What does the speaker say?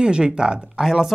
Rejeitada. A relação